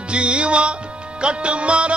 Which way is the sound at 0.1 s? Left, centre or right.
Right.